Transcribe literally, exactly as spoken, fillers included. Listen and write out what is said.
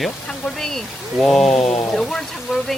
참골뱅이. 와. 요거는 참골뱅이.